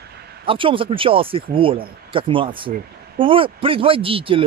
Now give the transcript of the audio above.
А в чем заключалась их воля как нации? Вы предводители.